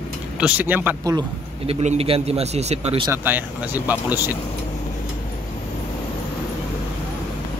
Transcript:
Itu seatnya 40. Jadi belum diganti, masih seat pariwisata ya, masih 40 seat.